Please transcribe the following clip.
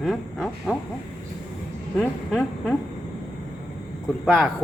เอา เอา เอา คุณป้า